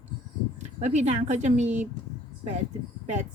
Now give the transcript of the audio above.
วัดพี่นางเขาจะมี88